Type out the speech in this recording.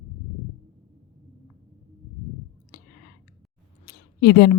ఇది.